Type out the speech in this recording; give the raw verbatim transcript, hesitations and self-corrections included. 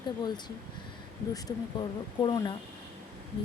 বলছি দুষ্টুমি করো না।